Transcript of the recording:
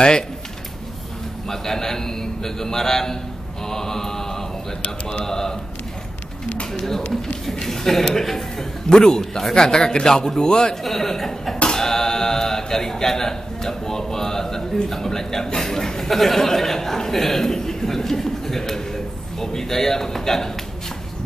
Baik. Makanan kegemaran, orang kata apa? Budu. Takkan Kedah budu kot. Kari ikan lah, campur apa, tambah belacan macam tu lah. Hobi saya makan ikan.